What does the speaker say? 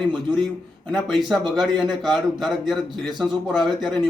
મજૂરી અને પૈસા બગાડી અને કાર્ડ ધારક જ્યારે રેશન ઉપર આવે ત્યારે એની.